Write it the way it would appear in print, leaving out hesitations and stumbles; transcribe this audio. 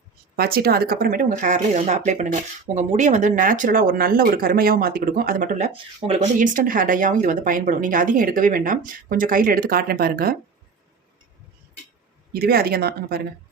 வச்சுட்டு அதுக்கப்புறமேட்டு உங்கள் ஹேரில் இதை வந்து அப்ளை பண்ணுங்கள். உங்கள் முடியை வந்து நேச்சுரலாக ஒரு நல்ல ஒரு கருமையாகவும் மாற்றி கொடுக்கும். அது மட்டும் இல்லை, உங்களுக்கு வந்து இன்ஸ்டன்ட் ஹேர் டையாகவும் இது வந்து பயன்படும். நீங்கள் அதிகம் எடுக்கவே வேண்டாம். கொஞ்சம் கையில் எடுத்து காட்டுறேன் பாருங்கள். இதுவே அதிகம் தான். அங்கே பாருங்கள்.